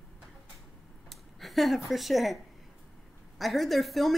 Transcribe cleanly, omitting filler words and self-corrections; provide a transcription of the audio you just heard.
For sure. I heard they're filming.